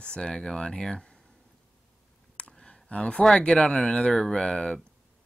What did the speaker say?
Let's go on here. Before I get on to another